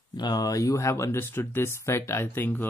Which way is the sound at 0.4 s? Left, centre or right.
Left.